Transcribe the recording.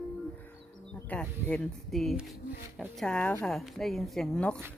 อากาศเย็นดี เช้าๆค่ะ ได้ยินเสียงนก